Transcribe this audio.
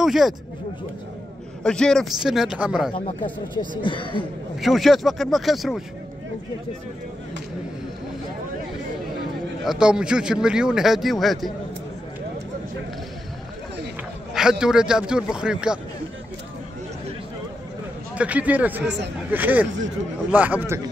جوجات الجيرة في السن هاد الحمراء. ما كسروش يا سيدي. جوجات باقي ما كسروش. عطاهم 2 مليون هادي وهادي. حد ولاد عبدون بخريبكا. انت كي داير؟ بخير الله يحفظك.